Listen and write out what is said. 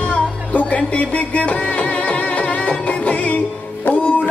توں گھنٹی بگ بین دی۔